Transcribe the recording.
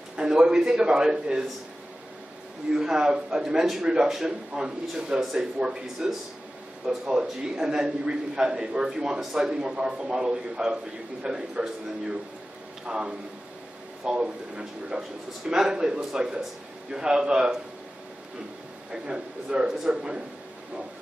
And the way we think about it is you have a dimension reduction on each of the, say, 4 pieces. Let's call it G, and then you reconcatenate. Or if you want a slightly more powerful model, you concatenate first, and then you follow with the dimension reduction. So schematically, it looks like this. You have a, I can't, is there a pointer? No.